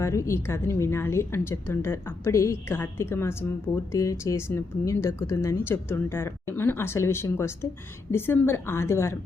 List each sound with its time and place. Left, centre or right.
0.0 s speech: left